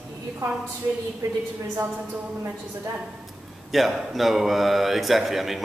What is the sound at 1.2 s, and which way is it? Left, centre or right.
Speech, right.